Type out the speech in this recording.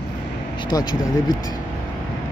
Šta će dalje biti.